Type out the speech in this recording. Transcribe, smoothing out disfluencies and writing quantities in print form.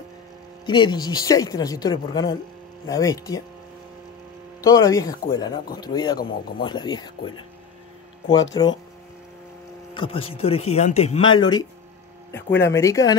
Tiene 16 transistores por canal, una bestia. Toda la vieja escuela, ¿no? Construida como es la vieja escuela. 4 capacitores gigantes Mallory, la escuela americana.